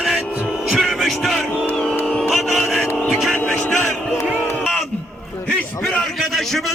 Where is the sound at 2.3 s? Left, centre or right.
Centre.